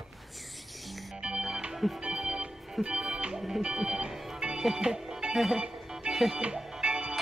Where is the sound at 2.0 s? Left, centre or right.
Right.